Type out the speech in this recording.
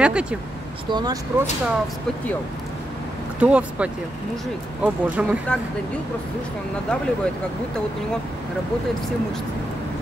Мякотью? Что он аж просто вспотел. Кто вспотел? Мужик. О боже мой. Он так давил, просто что он надавливает, как будто вот у него работают все мышцы.